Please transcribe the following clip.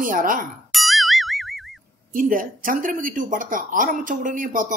யாரா? இந்த சந்திரமுகி 2 படத்தை ஆரம்பிச்ச உடனே பார்த்தோம்.